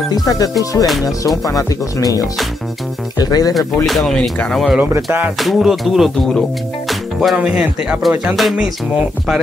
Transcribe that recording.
Artistas que tú sueñas son fanáticos míos. El rey de República Dominicana. Bueno, el hombre está duro, duro, duro. Bueno, mi gente, aprovechando ahí mismo,